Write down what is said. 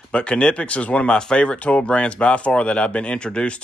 But Knipex is one of my favorite tool brands by far that I've been introduced